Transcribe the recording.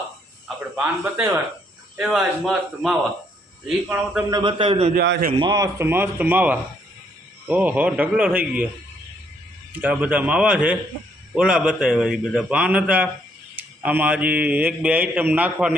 આપણે પાન બતાવ્યા એવા જ મસ્ત માવા, એ પણ હું તમને બતાવી દઉં. જે આ છે મસ્ત મસ્ત માવા. ઓહો, ઢગલો થઈ ગયો. આ બધા માવા છે. ઓલા બતાવ્યા એ બધા પાન હતા. આમાં હજી એક બે આઈટમ નાખવાની.